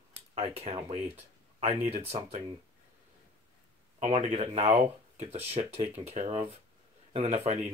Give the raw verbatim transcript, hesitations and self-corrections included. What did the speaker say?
I can't wait. I needed something. I wanted to get it now, get the shit taken care of, and then if I need